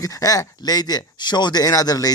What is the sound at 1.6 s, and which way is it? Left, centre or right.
Speech, left.